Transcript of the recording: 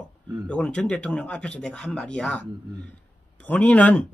요거는 전 대통령 앞에서 내가 한 말이야. 본인은.